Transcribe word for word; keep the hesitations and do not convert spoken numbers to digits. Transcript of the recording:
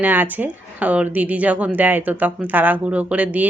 আছে, ওর দিদি যখন দেয় তো তখন তাড়াহুড়ো করে দিয়ে।